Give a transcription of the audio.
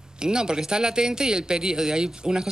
No, porque está latente y el periodo, hay unas cosas.